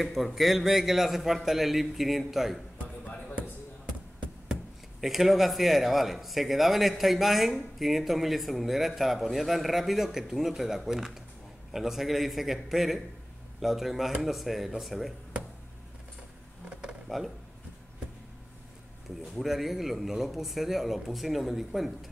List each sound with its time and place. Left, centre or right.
0.0 s a man's voice: centre
3.0 s basketball bounce: left
5.0 s a man's voice: centre
19.0 s a man's voice: centre